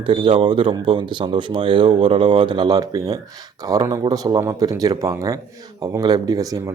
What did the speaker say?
தெரிஞ்சாவது ரொம்ப வந்து சந்தோஷமாக ஏதோ ஓரளவாவது நல்லா இருப்பீங்க. காரணம் கூட சொல்லாமல் பிரிஞ்சிருப்பாங்க. அவங்கள எப்படி வசியம்.